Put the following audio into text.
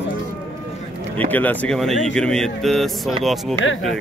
Ikkalasiga mana 27 savdosi bo'lib turibdi.